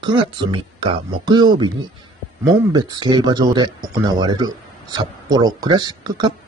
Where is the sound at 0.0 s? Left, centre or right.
Centre.